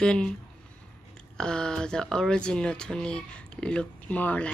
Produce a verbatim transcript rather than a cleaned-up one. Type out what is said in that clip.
Uh, the original Tony looked more like.